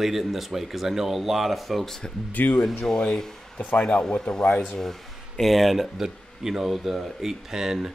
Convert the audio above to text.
Laid it in this way because I know a lot of folks do enjoy to find out what the riser and the, you know, the 8-pin.